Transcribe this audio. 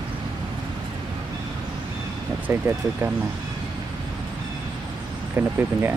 អ្នកផ្សេងទៀតជួយកាន់ណាគឺនៅពីម្នាក់។